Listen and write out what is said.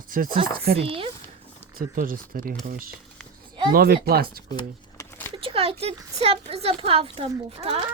Це старі. Ці? Це теж старі гроші. Нові пластикові. Почекайте, це запав там був, так?